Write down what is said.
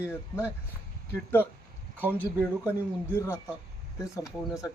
येत नाही. कीटक खाऊन जे बेडूक आणि उंदीर राहतात ते संपवण्यासाठी.